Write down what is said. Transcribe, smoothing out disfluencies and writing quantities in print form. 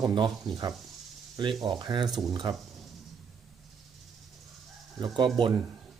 ผมเนาะนี่ครับ เลขออก 50 ครับ แล้วก็บน